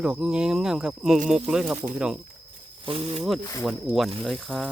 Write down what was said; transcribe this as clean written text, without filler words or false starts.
ดอกใหญ่งามๆครับมุกๆเลยครับผมพี่น้อง เปิดอ้วนๆเลยครั